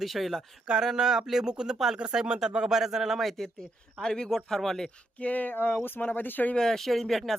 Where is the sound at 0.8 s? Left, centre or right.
Centre.